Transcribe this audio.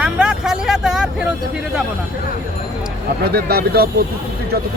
আমরা খালি হাতে আর ফিরে যাব না। আপনাদের দাবি দেওয়া প্রতিশ্রুতি যতক্ষণ।